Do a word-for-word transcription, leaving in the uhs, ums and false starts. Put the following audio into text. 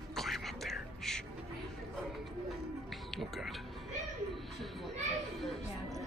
Climb up there. Shh. Oh, God.